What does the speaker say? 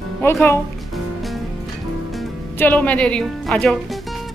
वो खाओ। चलो मैं दे रही हूँ, आ जाओ।